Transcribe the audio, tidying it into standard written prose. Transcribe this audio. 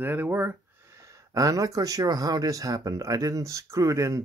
There they were. I'm not quite sure how this happened. I didn't screw it in